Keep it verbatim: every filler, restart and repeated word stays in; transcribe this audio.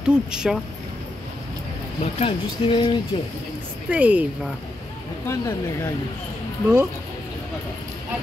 Tuccio? Ma qua giusto le giorni. Steva. Ma quando anni che Boh.